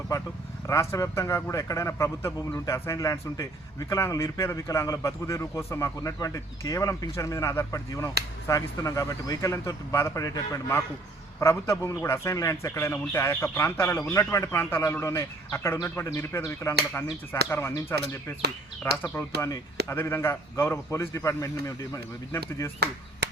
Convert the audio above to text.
పాటు రాష్ట్ర వ్యాప్తంగా కూడా ఎక్కడైనా ప్రభుత్వ భూములు ఉంటే, అసైన్ ల్యాండ్స్ ఉంటే వికలాంగులు, నిరుపేద వికలాంగుల బతుకుదెరువు కోసం మాకు ఉన్నటువంటి కేవలం పింఛన్ మీద ఆధారపడి జీవనం సాగిస్తున్నాం కాబట్టి వైకల్యంతో బాధపడేటటువంటి మాకు ప్రభుత్వ భూములు కూడా అసైన్ ల్యాండ్స్ ఎక్కడైనా ఉంటే ఆ యొక్క ప్రాంతాలలో ఉన్నటువంటి ప్రాంతాలలోనే అక్కడ ఉన్నటువంటి నిరుపేద వికలాంగులకు అందించి సహకారం అందించాలని చెప్పేసి రాష్ట్ర ప్రభుత్వాన్ని, అదేవిధంగా గౌరవ పోలీస్ డిపార్ట్మెంట్ని మేము విజ్ఞప్తి చేస్తూ.